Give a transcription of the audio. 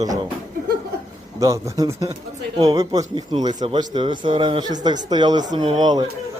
Жав. Да. О, ви посміхнулися, бачите, ви все время щось так стояли, сумували.